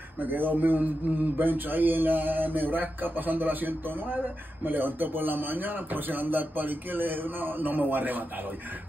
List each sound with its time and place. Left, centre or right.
0.2 s a man's voice: right